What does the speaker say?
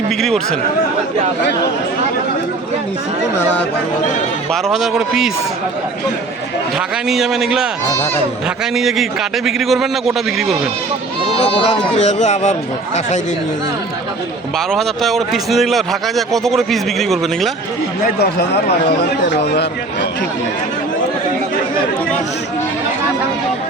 বিক্রি করছেন? 12,000 করে পিস। ঢাকায় নিয়ে যাবেন এগুলা? ঢাকায় নিয়ে কি কাটে বিক্রি করবেন না গোটা বিক্রি করবেন? গোটা বিক্রি হবে, আবার কাঁসাই দিয়ে নিয়ে যাবে। 12,000 টাকা করে পিস নিয়ে এগুলা ঢাকায় যায় কত করে পিস বিক্রি করবেন এগুলা? 10,000, 12,000, 13,000 ঠিক নেই।